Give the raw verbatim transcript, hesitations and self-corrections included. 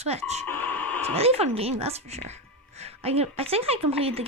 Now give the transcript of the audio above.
Switch. It's a really fun game, that's for sure. I, I think I completed the